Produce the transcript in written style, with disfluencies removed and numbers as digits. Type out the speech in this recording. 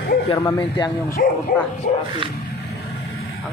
Permanente ang iyong suporta sa akin. Ang